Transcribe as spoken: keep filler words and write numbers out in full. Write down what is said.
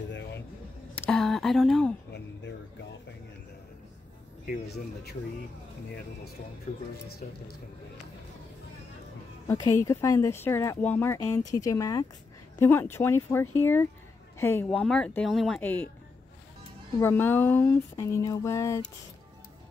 That one. Uh, I don't know. When they were golfing and uh, he was in the tree and he had little stormtroopers and stuff. That was kind of funny. Okay, you can find this shirt at Walmart and T J Maxx. They want twenty-four here. Hey, Walmart, they only want eight. Ramones, and you know what?